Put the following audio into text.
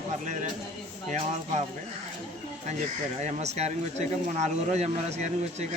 పర్లేదులే, ఏమో పాపకి అని చెప్పారు. ఎంఆర్ స్కానింగ్ వచ్చాక నాలుగో రోజు ఎంఆర్ఐ స్కానింగ్ వచ్చాక.